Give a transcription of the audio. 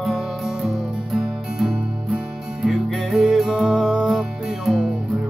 You gave up the only